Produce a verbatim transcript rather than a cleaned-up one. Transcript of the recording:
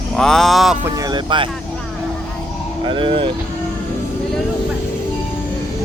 ว้าวคนเยอะเลยไป ไปเลย เร็วๆลูกไป